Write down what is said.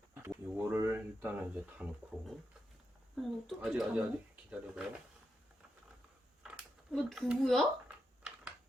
요거를 일단은 이제 다 넣고. 아니, 어떻게 다 아직 아직 아직 기다려봐요. 이거 두부야?